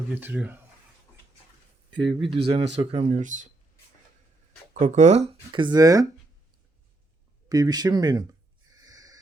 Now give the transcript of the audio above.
Getiriyor. Evi bir düzene sokamıyoruz. Koko, kızım. Bebişim benim.